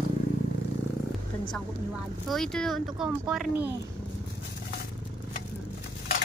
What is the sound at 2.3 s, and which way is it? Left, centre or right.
Speech, centre.